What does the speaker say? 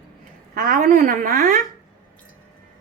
ఆవ నూనెమ్మా.